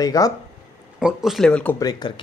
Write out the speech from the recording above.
और उस लेवल को ब्रेक करके।